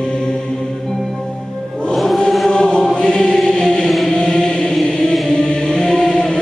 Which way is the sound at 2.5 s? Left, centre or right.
Left.